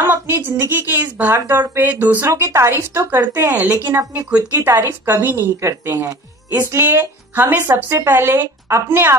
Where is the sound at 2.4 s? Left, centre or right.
Right.